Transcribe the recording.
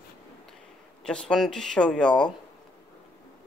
Just wanted to show y'all.